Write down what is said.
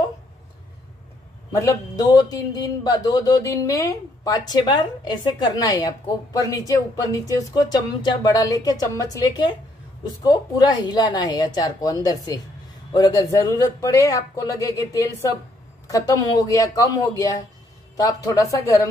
मतलब 2-3 दिन, 2-2 दिन में 5-6 बार ऐसे करना है आपको, ऊपर नीचे ऊपर नीचे उसको चमचा बड़ा लेके, चम्मच लेके उसको पूरा हिलाना है अचार को अंदर से। और अगर जरूरत पड़े, आपको लगे कि तेल सब खत्म हो गया, कम हो गया, तो आप थोड़ा सा गरम।